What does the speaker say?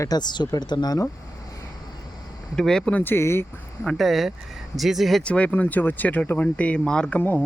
Status చూపెడుతున్నాను. ఇటువైపు నుంచి అంటే జీజీహెచ్ వైపు నుంచి వచ్చేటటువంటి మార్గము.